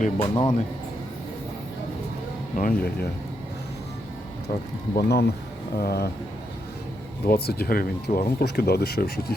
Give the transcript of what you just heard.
Банани. Ай-яй-яй. Так, банан 20 гривень кілограм. Ну, трошки, да, дешевше.